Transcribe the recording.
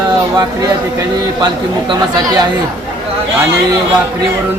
वाखरी या ठिकाणी पालखी मुक्कामासाठी आहे आणि वाखरीवरून.